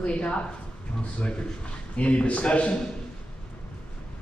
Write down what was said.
We adopt. I'll second. Any discussion?